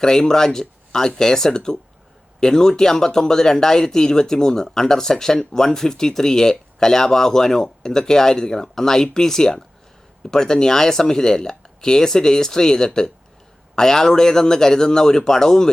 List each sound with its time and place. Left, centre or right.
0.0 s speech: centre